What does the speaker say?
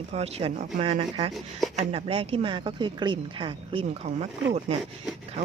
พอเฉือนออกมานะคะ อันดับแรกที่มาก็คือกลิ่นค่ะ กลิ่นของมะกรูดเนี่ยเขา